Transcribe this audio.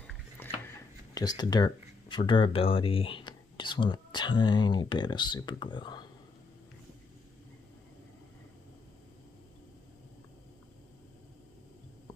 Just to dirt for durability, just want a tiny bit of super glue.